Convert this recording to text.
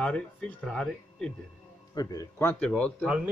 Filtrare e bere. E bere. Quante volte?